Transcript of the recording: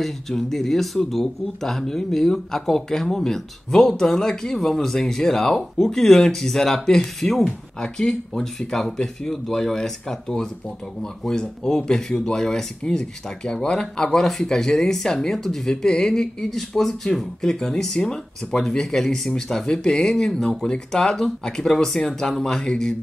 De um endereço do ocultar meu e-mail a qualquer momento. Voltando aqui, vamos em geral. O que antes era perfil, aqui onde ficava o perfil do iOS 14 ponto alguma coisa, ou o perfil do iOS 15 que está aqui agora, agora fica gerenciamento de VPN e dispositivo. Clicando em cima, você pode ver que ali em cima está VPN não conectado. Aqui para você entrar numa rede